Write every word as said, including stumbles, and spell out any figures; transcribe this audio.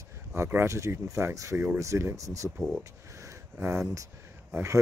Our gratitude and thanks for your resilience and support. And I hope.